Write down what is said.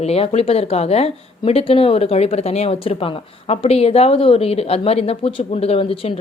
இல்லையா, குளிப்பதற்காக மிடுக்குன்னு ஒரு கழிப்பறை தனியாக வச்சுருப்பாங்க. அப்படி ஏதாவது ஒரு அது மாதிரி இருந்தால் பூச்சி பூண்டுகள் வந்துச்சுன்ற.